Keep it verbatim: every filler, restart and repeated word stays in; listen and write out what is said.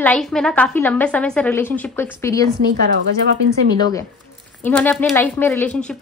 Life में ना काफी लंबे समय से रिलेशनशिप को एक्सपीरियंस नहीं करा होगा। जब आप इनसे मिलोगे, इन्होंने अपने लाइफ में रिलेशनशिप।